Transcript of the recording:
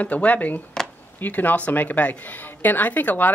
The webbing, you can also make a bag. And I think a lot